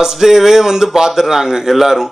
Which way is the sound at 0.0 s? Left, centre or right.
Centre.